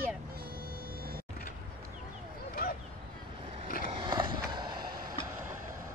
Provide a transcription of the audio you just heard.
Here.